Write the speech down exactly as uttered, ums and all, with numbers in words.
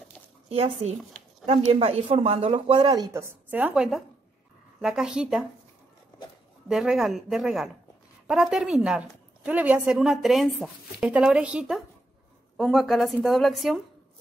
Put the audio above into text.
Y así también va a ir formando los cuadraditos. ¿Se dan cuenta? La cajita de regalo, de regalo. Para terminar, yo le voy a hacer una trenza. Esta es la orejita. Pongo acá la cinta de doble acción.